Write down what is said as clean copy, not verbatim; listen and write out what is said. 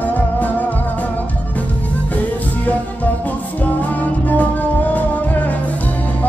Que si andas buscando amores.